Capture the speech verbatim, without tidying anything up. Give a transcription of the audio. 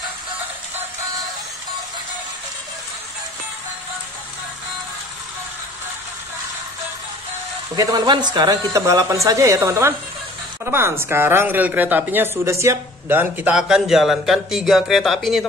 Oke teman-teman, sekarang kita balapan saja ya teman-teman. Teman-teman, sekarang rel kereta apinya sudah siap dan kita akan jalankan tiga kereta api ini.